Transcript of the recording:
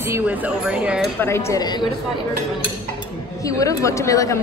He was over here, but I didn't. He would have thought you were funny. He would have looked at me like I'm